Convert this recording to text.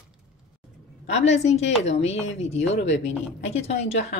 قبل از اینکه ادامه ویدیو رو ببینید، اگه تا اینجا.